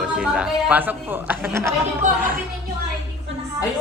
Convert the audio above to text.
Sila. Pasok po. Pwede po ang ninyo ay hindi pa.